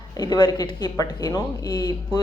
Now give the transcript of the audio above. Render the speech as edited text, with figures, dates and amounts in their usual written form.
ఇదివరకటికి ఇప్పటికీను. ఈ.